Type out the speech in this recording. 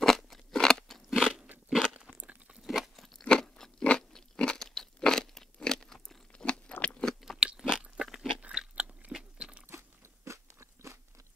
(no speech)